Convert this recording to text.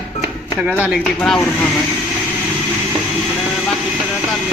सगळं झालं की ती पण आवरून होणार. इकडं बाकी सगळं चाललंय.